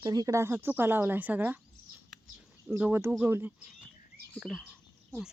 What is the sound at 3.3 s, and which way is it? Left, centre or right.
Speech, right.